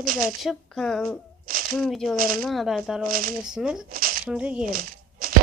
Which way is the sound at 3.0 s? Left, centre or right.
Right.